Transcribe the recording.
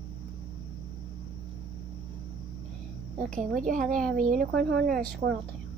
Okay, would you rather have a unicorn horn or a squirrel tail?